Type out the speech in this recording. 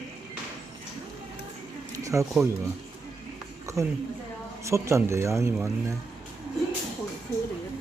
살코기가 큰 소자인데 양이 많네. 고기.